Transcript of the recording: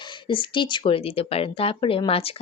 Stitch করে দিতে পারেন। তারপরে মাঝখানে।